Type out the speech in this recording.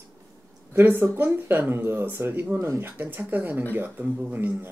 그래서 꼰대라는 것을 이분은 약간 착각하는 게 어떤 부분이냐.